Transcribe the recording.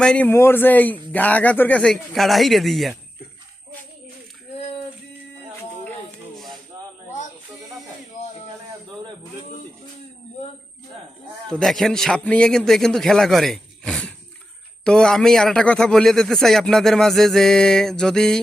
মানে মোর যে এই গা তোর কাছে কাড়াই রে দিয়া। তো দেখেন সাপ নিয়ে কিন্তু এ কিন্তু খেলা করে। তো আমি আর একটা কথা বলে দিতে চাই আপনাদের মাঝে, যে যদি